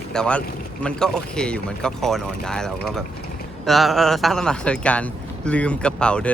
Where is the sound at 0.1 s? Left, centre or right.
Centre.